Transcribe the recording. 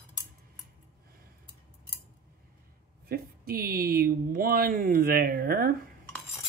51 there.